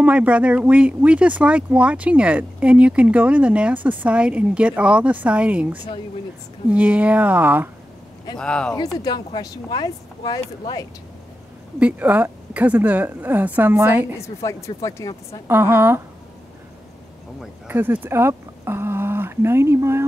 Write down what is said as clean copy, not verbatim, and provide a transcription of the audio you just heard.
My brother, we just like watching it, and you can go to the NASA site and get all the sightings. Tell you when it's coming. Yeah. And wow. Here's a dumb question. Why is it light? Because of the sunlight. Sun is reflecting off the sun. Uh-huh. Oh my God. Because it's up 90 miles.